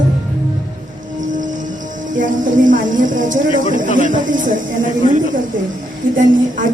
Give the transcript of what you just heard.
यानंतर मी माननीय प्राचार्य डॉक्टर अनिल पाटील सर यांना विनंती करते की त्यांनी.